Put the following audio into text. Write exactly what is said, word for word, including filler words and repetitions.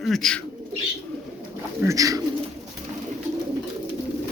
Üç. Üç.